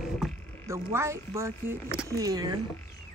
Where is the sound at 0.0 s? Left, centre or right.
Centre.